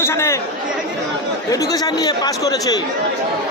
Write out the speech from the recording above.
Education নিয়ে pass করেছে।